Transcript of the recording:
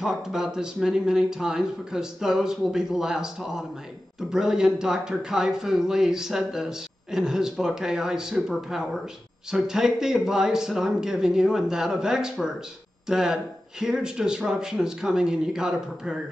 Talked about this many, many times because those will be the last to automate. The brilliant Dr. Kai-Fu Lee said this in his book, AI Superpowers. So take the advice that I'm giving you and that of experts that huge disruption is coming and you got to prepare.